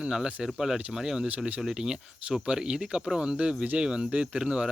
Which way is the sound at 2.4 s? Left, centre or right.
Right.